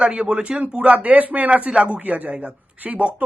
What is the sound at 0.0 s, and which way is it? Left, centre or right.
Speech, right.